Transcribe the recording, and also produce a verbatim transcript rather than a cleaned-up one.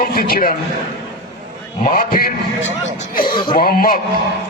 ছিলেন Mahathir Mohamad.